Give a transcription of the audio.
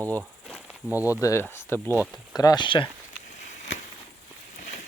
Молоде стебло, тим краще.